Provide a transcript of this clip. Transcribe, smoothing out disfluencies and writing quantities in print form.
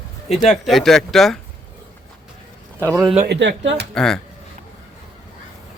এটা একটা। এটা একটা। তারপরে হলো এটা একটা। হ্যাঁ।